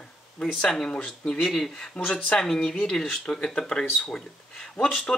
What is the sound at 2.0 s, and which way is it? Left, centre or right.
Speech, left.